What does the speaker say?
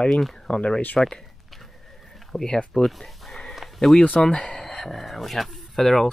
Driving on the racetrack. We have put the wheels on. We have Federal.